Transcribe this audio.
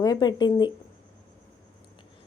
పెట్టింది.